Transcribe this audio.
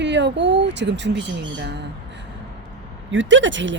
피려고 지금 준비 중입니다. 요때가 제일